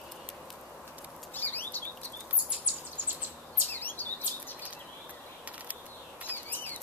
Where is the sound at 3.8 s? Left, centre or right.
Left.